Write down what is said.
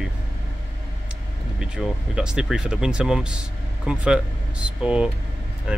Individual. We've got slippery for the winter months, comfort, sport, and then